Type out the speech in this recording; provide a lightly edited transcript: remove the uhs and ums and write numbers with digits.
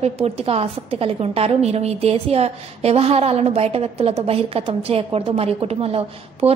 పూర్తిగా ఆసక్తి కలిగి ఉంటారు. మీరు మీ దేశీయ వ్యవహారాలను బయట వ్యక్తులతో బహిర్గతం చేయకూడదు మరియు కుటుంబంలో.